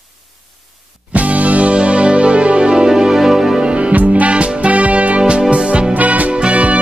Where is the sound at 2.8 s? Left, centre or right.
Right.